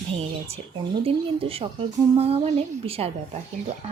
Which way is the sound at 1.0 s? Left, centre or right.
Right.